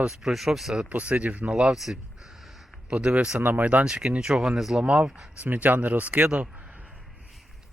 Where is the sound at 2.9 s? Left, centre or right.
Right.